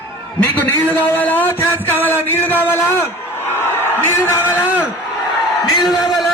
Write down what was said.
మీకు నీళ్లు కావాలా, గ్యాస్ కావాలా? నీళ్లు కావాలా? నీళ్లు కావాలా? నీళ్లు కావాలా?